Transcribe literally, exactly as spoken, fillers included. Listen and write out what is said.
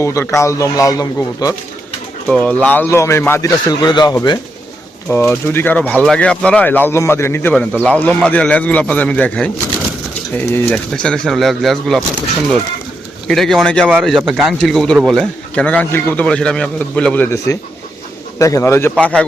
কবুতর কালদম লালদম কবুতর। তো লালদম এই মাদিটা সেল করে দেওয়া হবে। তো যদি কারো ভাল লাগে আপনারা এই লালদম মাদিটা নিতে পারেন। তো লালদম মাদিরা লেজগুলো আপনাদের আমি দেখাই। এই এই দেখছেন দেখছেন লেজ লেজগুলো আপনার খুব সুন্দর। এটাকে অনেকে আবার এই যে আপনার গাংচিল কবুতর বলে। কেন গাংচিল কবুতর বলে সেটা আমি আপনাদের বলে বুঝাইতেছি। দেখেন আর ওই যে পাখা।